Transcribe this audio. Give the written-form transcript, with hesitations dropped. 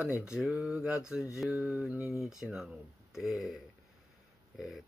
ね、10月12日なので、